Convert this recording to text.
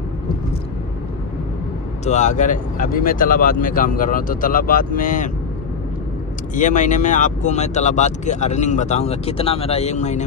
तो अगर अभी मैं तलाबाद में काम कर रहा हूँ तो तलाबाद में ये महीने में आपको मैं तलाबाद की अर्निंग बताऊंगा कितना मेरा एक महीने।